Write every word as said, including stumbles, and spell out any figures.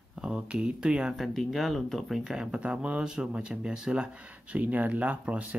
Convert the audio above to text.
Okey, itu yang akan tinggal untuk peringkat yang pertama. So macam biasalah. So ini adalah proses.